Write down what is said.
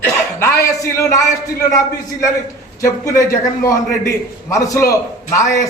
నా ఎస్సీలు, నా ఎస్టీలు, నా బీసీలు అని చెప్పుకునే జగన్మోహన్ రెడ్డి మనసులో నా.